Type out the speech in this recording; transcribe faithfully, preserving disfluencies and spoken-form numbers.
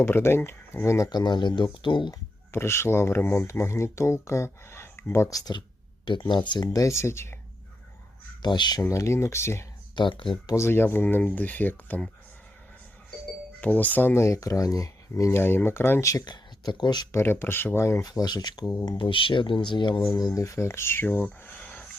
Добрий день, ви на каналі DocTool. Прийшла в ремонт магнітолка Baxter п'ятнадцять десять, та що на Linux. Так, по заявленим дефектам. Полоса на екрані. Міняємо екранчик, також перепрошиваємо флешечку, бо ще один заявлений дефект, що